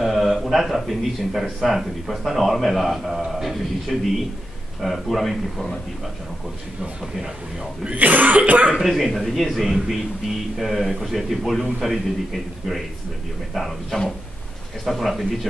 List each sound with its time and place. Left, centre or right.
0.0 s a man's voice: centre
7.8 s cough: right
8.7 s a man's voice: centre